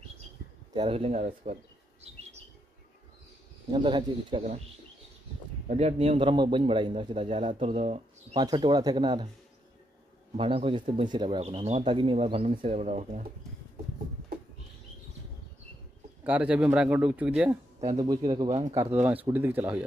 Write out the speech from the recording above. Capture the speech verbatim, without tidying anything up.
ᱛᱮᱭᱟᱨ ᱦᱩᱭ ᱞᱮᱱ ᱟᱨ ᱩᱥᱠᱮ ᱵᱟᱫ ᱧᱮᱞ ᱫᱚ ᱪᱮᱫ ᱪᱤᱠᱟᱹᱜ ᱠᱟᱱᱟ। ᱟᱹᱰᱤ ᱟᱸᱴ ᱱᱤᱭᱚᱢ ᱫᱷᱚᱨᱚᱢ ᱵᱟᱹᱧ ᱵᱟᱲᱟᱭᱟ ᱤᱧ ᱫᱚ, ᱪᱮᱫᱟᱜ ᱡᱮ ᱟᱞᱮ ᱟᱹᱛᱩ ᱨᱮᱫᱚ ᱯᱟᱸᱪ ᱪᱷᱚᱴᱤ ᱚᱲᱟᱜ ᱛᱟᱦᱮᱸ ᱠᱟᱱᱟ ᱟᱨ ᱵᱷᱟᱸᱰᱟᱱ ᱠᱚ ᱡᱟᱹᱥᱛᱤ ᱵᱟᱹᱧ ᱥᱮᱞᱮᱫ ᱵᱟᱲᱟ ᱠᱟᱱᱟ। ᱱᱚᱣᱟ ᱛᱟᱜᱤ ᱢᱤᱫ ᱵᱟᱨ ᱵᱷᱟᱸᱰᱟᱱ ᱥᱮᱞᱮᱫ ᱵᱟᱲᱟ ᱠᱟᱱᱟ। ᱠᱟᱨ ᱪᱟᱵᱤ ᱢᱟᱨᱟᱝ ᱠᱚ ᱩᱰᱩᱠ ᱦᱚᱪᱚ ᱠᱮᱫᱮᱭᱟ, ᱛᱟᱭᱚᱢ ᱛᱮ ᱵᱩᱡᱽ ᱠᱮᱫᱟ ᱠᱚ ᱵᱟᱝ ᱠᱟᱨ ᱛᱮᱫᱚ ᱵᱟᱝ ᱥᱠᱩᱴᱤ ᱛᱮᱜᱮ ᱪᱟᱞᱟᱜ ᱦᱩᱭᱩᱜᱼᱟ।